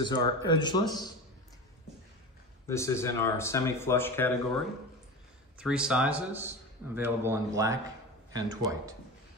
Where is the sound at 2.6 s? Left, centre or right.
Centre.